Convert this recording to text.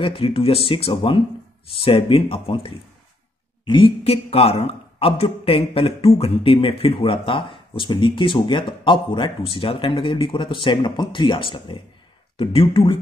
3 2 या 6 और 1 7/3। लीक के कारण अब जो टैंक पहले 2 घंटे में फिल हो रहा था उसमें लीकेज हो गया, तो अब हो रहा है 2 से ज्यादा टाइम लगेगा, लीक हो रहा है तो 7/3 आवर्स लग रहे हैं। तो ड्यू टू